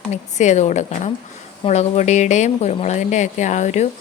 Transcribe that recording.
Mix ചെയ്ത് കൊടുക്കണം. മുളക് പൊടിയുടെയും കുരുമുളകിന്റെയൊക്കെ ആ ഒരു